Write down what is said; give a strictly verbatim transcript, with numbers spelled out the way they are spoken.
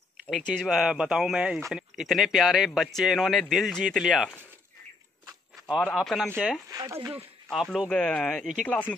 एक चीज़ बताऊं मैं, इतने इतने प्यारे बच्चे, इन्होंने दिल जीत लिया। और आपका नाम क्या है? आप लोग एक ही क्लास में?